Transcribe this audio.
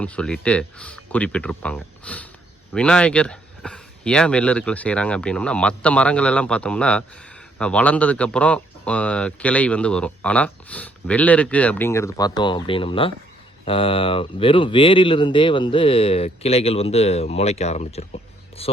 சொல்லிட்டு குறிப்பிட்டிருப்பாங்க. விநாயகர் ஏன் வெள்ளெருக்கில் செய்கிறாங்க அப்படின்னம்னா, மற்ற மரங்களெல்லாம் பார்த்தோம்னா வளர்ந்ததுக்கப்புறம் கிளை வந்து வரும். ஆனால் வெள்ளெருக்கு அப்படிங்கிறது பார்த்தோம் அப்படின்னம்னா வெறும் வேரிலிருந்தே வந்து கிளைகள் வந்து முளைக்க ஆரம்பிச்சிருக்கும். ஸோ